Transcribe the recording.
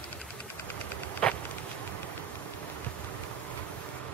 (no speech)